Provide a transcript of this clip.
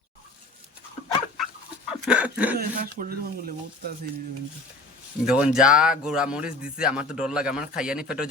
দেখুন যা গোড়া মরিচ দিছে, আমার তো ডর লাগে, আমার খাইয়ানি পেটো।